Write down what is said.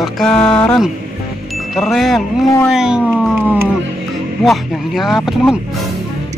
Kebakaran. Keren. Wah, yang ini apa teman-teman?